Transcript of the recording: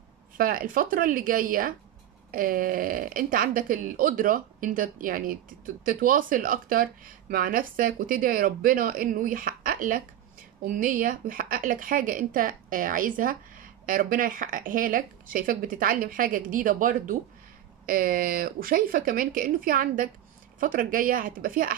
فالفترة اللي جاية انت عندك القدرة انت يعني تتواصل أكتر مع نفسك وتدعي ربنا انه يحقق لك أمنية ويحقق لك حاجة انت عايزها، ربنا يحققها لك. شايفاك بتتعلم حاجة جديدة برضو، وشايفة كمان كأنه في عندك الفترة الجاية هتبقى فيها.